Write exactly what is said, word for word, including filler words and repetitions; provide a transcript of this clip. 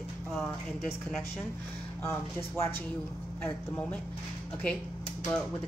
uh, in this connection. Um, just watching you at the moment, okay? But with the